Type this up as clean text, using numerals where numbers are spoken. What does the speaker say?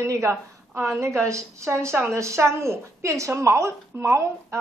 那个山上的杉木变成。